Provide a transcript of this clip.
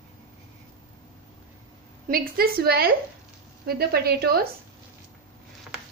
Mix this well with the potatoes.